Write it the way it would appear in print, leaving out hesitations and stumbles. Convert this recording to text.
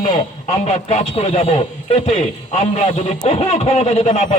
আমরা কাজ করে যাব। এতে আমরা যদি কখনো ক্ষমতা যেতে না পারি।